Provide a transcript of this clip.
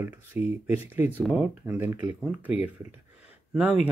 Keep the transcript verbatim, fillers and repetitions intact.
To see, basically zoom out and then click on create filter. Now we